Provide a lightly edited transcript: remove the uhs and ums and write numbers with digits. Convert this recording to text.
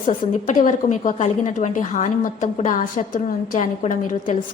వస్తుంది. ఇప్పటి వరకు మీకు కలిగినటువంటి హాని మొత్తం కూడా ఆ శత్రువు నుంచి అని కూడా మీరు తెలుసు.